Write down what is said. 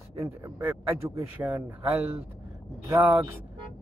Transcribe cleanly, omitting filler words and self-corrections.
In education, health, drugs.